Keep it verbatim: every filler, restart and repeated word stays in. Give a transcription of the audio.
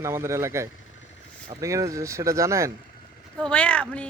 আমাদের এলাকায়, আপনি কি সেটা জানেন? তো ভাইয়া, আপনি।